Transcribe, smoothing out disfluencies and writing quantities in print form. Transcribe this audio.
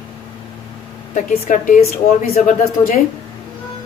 ताकि इसका टेस्ट और भी ज़बरदस्त हो जाए।